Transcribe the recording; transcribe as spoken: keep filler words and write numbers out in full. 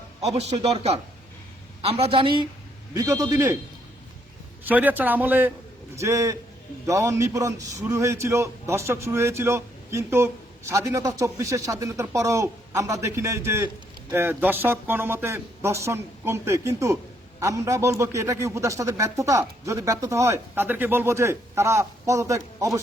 অবশ্যই দরকার। আমরা জানি বিগত দিনে স্বৈরাচার আমলে যে দমন নিপীড়ন শুরু হয়েছিল, ধর্ষক শুরু হয়েছিল, কিন্তু স্বাধীনতা চব্বিশের স্বাধীনতার পরেও আমরা দেখি নাই যে দর্শক কোনো মতে ধর্ষণ কমতে। কিন্তু আমরা বলবো কি, এটা কি উপদেষ্টাদের ব্যর্থতা? যদি ব্যর্থতা হয় তাদেরকে বলবো যে তারা পদত্যাগ অবশ্যই।